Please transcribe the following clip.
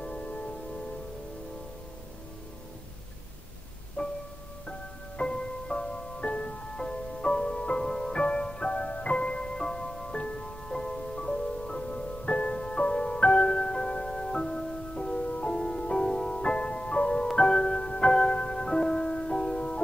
(no speech)